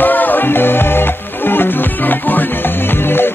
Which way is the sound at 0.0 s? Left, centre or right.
Left.